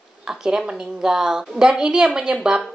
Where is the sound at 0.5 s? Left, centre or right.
Centre.